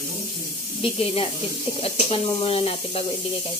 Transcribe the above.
Bigay na, tikman mo muna natin bago ibigay kay